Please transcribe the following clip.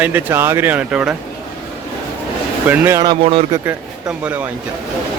അതിന്റെ ചാകരയാണ് കേട്ടോ ഇവിടെ. പെണ്ണ് കാണാൻ പോണവർക്കൊക്കെ ഇഷ്ടം പോലെ വാങ്ങിക്കാം.